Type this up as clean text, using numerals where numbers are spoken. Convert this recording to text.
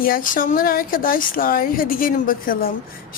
İyi akşamlar arkadaşlar. Hadi gelin bakalım.